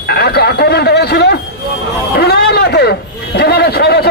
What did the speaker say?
আক্রমণটা হয়েছিল পুলওয়ামাতে যেভাবে 6 বছর।